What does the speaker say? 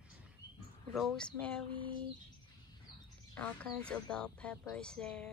Rosemary, all kinds of bell peppers there.